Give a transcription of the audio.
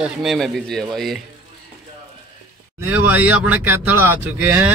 चश्मे में बिजी है भाई। ले भाई अपने कैथल आ चुके हैं।